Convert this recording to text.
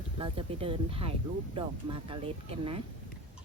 เราจะไปเดินถ่ายรูปดอกมาการ์เร็ตกันนะ